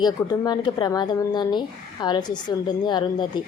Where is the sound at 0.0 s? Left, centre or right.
Centre.